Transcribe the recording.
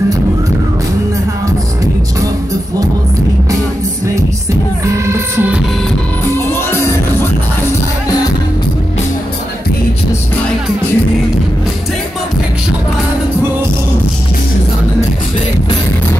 In the house, they scrub the floors, they get the spaces in between. I wanna live a life like that. I wanna be just like a king. Take my picture by the pool, 'cause I'm the next big thing.